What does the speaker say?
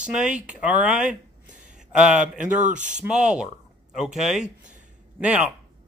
Snake, all right? And they're smaller, okay? Now,